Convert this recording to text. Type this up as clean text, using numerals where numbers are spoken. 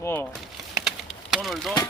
오늘도.